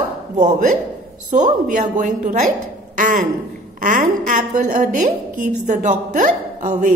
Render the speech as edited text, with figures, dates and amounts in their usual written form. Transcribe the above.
Vowel. So we are going to write an. An apple a day keeps the doctor away.